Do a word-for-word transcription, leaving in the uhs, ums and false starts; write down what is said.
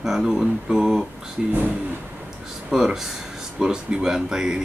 Lalu untuk si Spurs, Spurs dibantai ini.